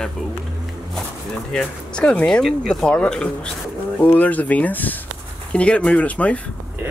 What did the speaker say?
Get in here. It's got a name, the power. Oh, there's the Venus. Can you get it moving its mouth?